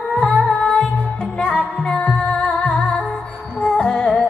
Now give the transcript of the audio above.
ยหนักหนา